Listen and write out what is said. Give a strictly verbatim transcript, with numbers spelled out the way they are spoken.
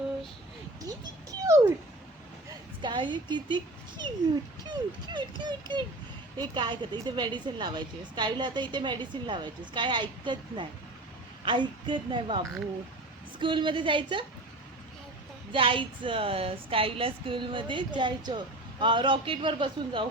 किती cute sky, किती cute cute cute cute cute. हे काय करते? इथे मेडिसिन लावायची स्कायला. आता इथे मेडिसिन लावायची. स्काय ऐकत नाही, ऐकत नाही बाबू. स्कूलमध्ये जायचं, जायचं स्कायला स्कूलमध्ये जायचं. रॉकेटवर बसून जाऊ.